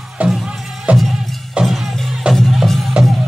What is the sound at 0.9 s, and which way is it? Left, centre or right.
Music, right.